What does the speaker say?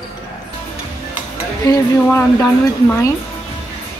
Hey everyone, I'm done with mine.